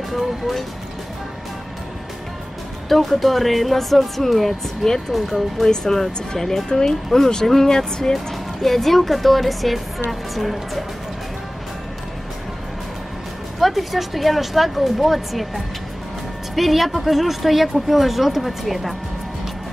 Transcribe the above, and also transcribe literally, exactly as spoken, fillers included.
Голубой. Том, который на солнце меняет цвет, он голубой становится фиолетовый, он уже меняет цвет. И один, который светится в темноте. Вот и все, что я нашла голубого цвета. Теперь я покажу, что я купила желтого цвета.